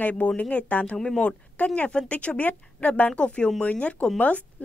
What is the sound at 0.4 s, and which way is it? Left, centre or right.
Speech, left.